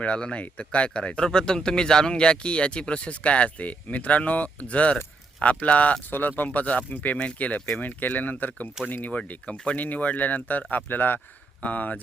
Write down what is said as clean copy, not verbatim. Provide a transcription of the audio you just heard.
मिळाला नाही तर काय करायचं? सर्वप्रथम तुम्ही जाणून घ्या की याची प्रोसेस काय असते. मित्रांनो, जर आपला सोलर पंपाचं आपण पेमेंट केलं, पेमेंट केल्यानंतर कंपनी निवडली, कंपनी निवडल्यानंतर आपल्याला